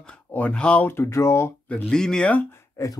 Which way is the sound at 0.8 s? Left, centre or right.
Left.